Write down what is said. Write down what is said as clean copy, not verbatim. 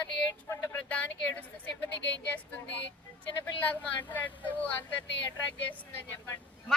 ఏడ్చుకుంటూ ప్రతిదానికి ఏడుస్తూ సింపతి గెయిన్ చేస్తుంది, చిన్నపిల్లలాగా మాట్లాడుతూ అందరినీ అట్రాక్ట్ చేస్తుంది అని చెప్పండి.